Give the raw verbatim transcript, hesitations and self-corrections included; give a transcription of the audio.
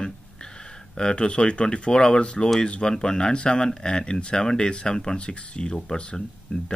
Uh, to, sorry, twenty-four hours low is one point nine seven, and in seven days seven point six zero percent.